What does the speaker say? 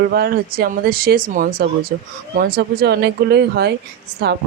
মঙ্গলবার হচ্ছে আমাদের শেষ মনসা পুজো। মনসা পুজো অনেকগুলোই হয়।